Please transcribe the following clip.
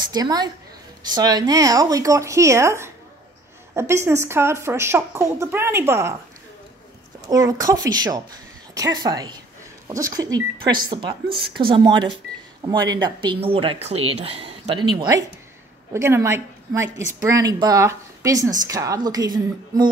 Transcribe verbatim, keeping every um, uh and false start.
Demo. So now we got here a business card for a shop called the Brownie Bar, or a coffee shop, a cafe. I'll just quickly press the buttons because I might have, I might end up being auto cleared. But anyway, we're gonna make, make this Brownie Bar business card look even more.